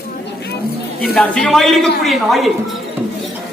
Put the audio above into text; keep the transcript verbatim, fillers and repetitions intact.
இந்த அசிங்கமாக இருக்கக்கூடிய நாயை.